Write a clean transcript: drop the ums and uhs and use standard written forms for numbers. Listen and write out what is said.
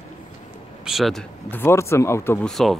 Przed dworcem autobusowym.